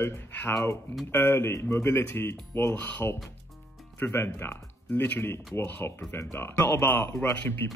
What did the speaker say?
How early mobility will help prevent that. Literally will help prevent that. Not about rushing people.